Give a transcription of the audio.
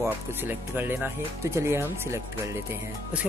आपको सिलेक्ट कर लेना है। तो चलिए हम सिलेक्ट कर लेते हैं। उसके